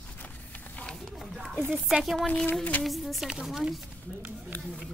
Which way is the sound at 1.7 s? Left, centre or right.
Centre.